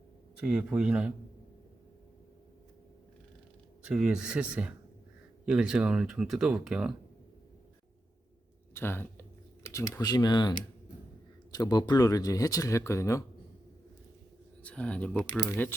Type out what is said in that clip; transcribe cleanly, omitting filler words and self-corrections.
저 위에 보이시나요? 저 위에서 샜어요. 이걸 제가 오늘 좀 뜯어볼게요. 자, 지금 보시면 저 머플러를 이제 해체를 했거든요. 자, 이제 머플러를 해체.